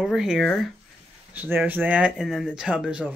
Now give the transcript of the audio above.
Over here. So there's that, and then the tub is over.